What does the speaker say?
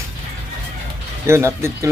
Yun, update ko.